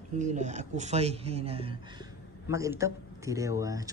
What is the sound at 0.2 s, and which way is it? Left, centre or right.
Speech, right.